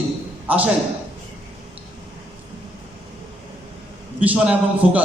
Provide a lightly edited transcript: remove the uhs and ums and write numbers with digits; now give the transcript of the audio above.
আসেন, ভিশন এবং ফোকাস।